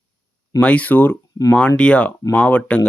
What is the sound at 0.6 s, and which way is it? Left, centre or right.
Speech, centre.